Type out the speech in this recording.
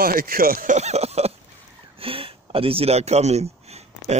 My God. I didn't see that coming.